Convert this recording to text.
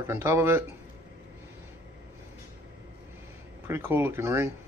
On top of it. Pretty cool looking ring.